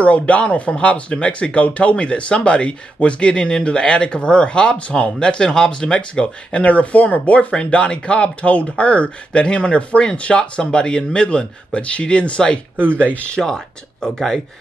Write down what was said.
O'Donnell from Hobbs, New Mexico told me that somebody was getting into the attic of her Hobbs home. That's in Hobbs, New Mexico. And their former boyfriend, Donnie Cobb, told her that him and her friend shot somebody in Midland, but she didn't say who they shot. Okay.